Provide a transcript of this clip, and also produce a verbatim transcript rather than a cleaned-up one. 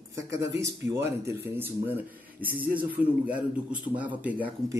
Está cada vez pior a interferência humana. Esses dias eu fui num lugar onde eu costumava pegar com